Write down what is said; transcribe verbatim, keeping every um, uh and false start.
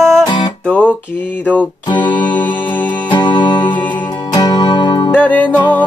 ドキドキ。誰の。